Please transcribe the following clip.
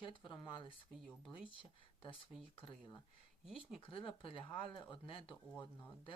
Четверо мали свої обличчя та свої крила. Їхні крила прилягали одне до одного. Де